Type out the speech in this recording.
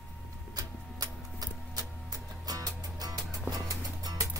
(no speech)